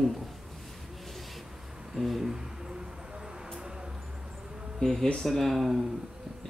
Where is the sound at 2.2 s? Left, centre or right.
Centre.